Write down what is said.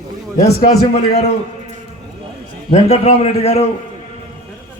Yes Kasim Ali గారు, వెంకట్రామరెడ్డి గారు.